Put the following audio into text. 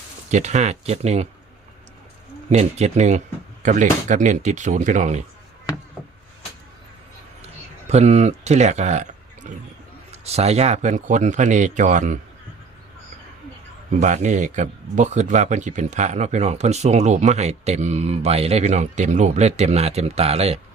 75 71เน้น71กับเลขกับเน้นติดศูนย์พี่น้องนี่ เพิ่นที่แรกอะ สายาเพิ่นคนพระเนจร บาดนี้ก็บ่คิดว่าเพิ่นสิเป็นพระเนาะพี่น้องเพิ่นส่งรูปมาให้เต็มใบเลยพี่น้องเต็มรูปเลยเต็มหน้าเต็มตาเลย